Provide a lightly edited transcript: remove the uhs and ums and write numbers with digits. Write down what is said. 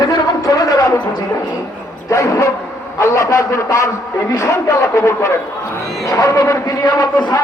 যেরকম চলে যাবে আমি বুঝি নাই। যাই হোক, আল্লাহ পাক যেন তার এই মিশনকে আল্লাহ কবুল করেন। সর্বোপরি তিনি মাদ্রাসা।